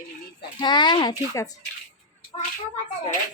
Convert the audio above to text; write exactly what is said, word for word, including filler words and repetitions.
হ্যাঁ হ্যাঁ ঠিক আছে।